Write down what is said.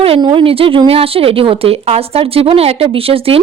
করে নূর নিজের রুমে আসে রেডি হতে। আজ তার জীবনে একটা বিশেষ দিন।